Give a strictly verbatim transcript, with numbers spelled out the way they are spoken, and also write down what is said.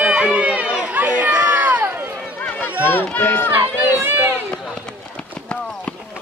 Un testa a testa.